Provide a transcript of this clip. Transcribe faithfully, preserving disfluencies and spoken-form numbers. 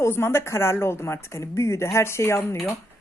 O zaman da kararlı oldum artık. Hani büyüdü, her şeyi anlıyor.